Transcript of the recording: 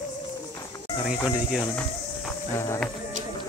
ഇറങ്ങിക്കൊണ്ടിരിക്കുകയാണ്.